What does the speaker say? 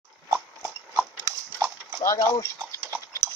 Vai, gaúcho.